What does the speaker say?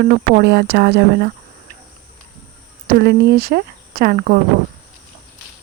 পরে আর যাওয়া যাবে না। তুলে নিয়ে এসে চান করব।